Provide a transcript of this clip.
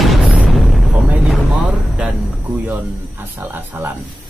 Komedi humor dan guyon asal-asalan.